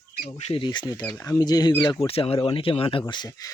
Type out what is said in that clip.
অবশ্যই রিস্ক নিতে হবে। আমি যে এইগুলো করছি, আমার অনেকে মানা করছে।